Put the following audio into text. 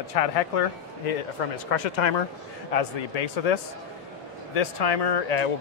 Chad Heckler from his Crush It timer as the base of this. This timer will